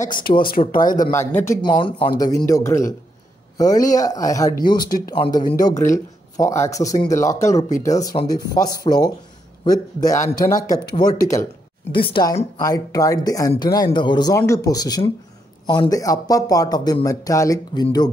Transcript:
Next was to try the magnetic mount on the window grill. Earlier I had used it on the window grill for accessing the local repeaters from the first floor with the antenna kept vertical. This time I tried the antenna in the horizontal position on the upper part of the metallic window.